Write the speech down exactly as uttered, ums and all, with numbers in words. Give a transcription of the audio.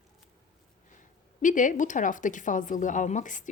Bir de bu taraftaki fazlalığı almak istiyorum.